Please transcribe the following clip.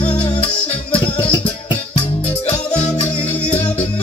Más y más, cada día.